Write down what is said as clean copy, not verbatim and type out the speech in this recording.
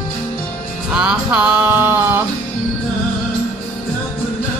Aha.